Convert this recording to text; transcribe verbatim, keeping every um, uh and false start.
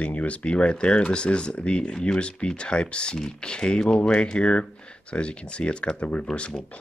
U S B right there. This is the U S B Type C cable right here. So as you can see, it's got the reversible